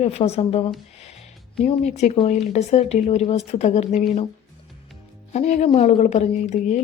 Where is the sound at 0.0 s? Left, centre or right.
Left.